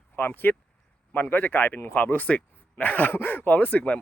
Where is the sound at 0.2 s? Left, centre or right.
Left.